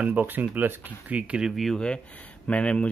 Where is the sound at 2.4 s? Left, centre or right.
Left.